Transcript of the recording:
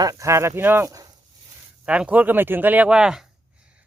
ขาดละพี่น้อง การโคตรก็ไม่ถึงก็เรียกว่า